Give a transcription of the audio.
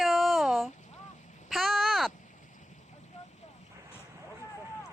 밥!